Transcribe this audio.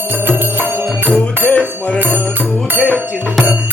तुझे स्मरण तुझे चिंतन.